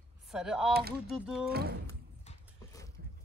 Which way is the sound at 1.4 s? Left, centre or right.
Right.